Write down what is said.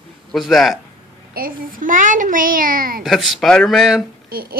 What's that? This is Spider-Man. That's Spider-Man? It